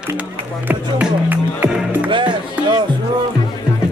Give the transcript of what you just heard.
3, 2, 1.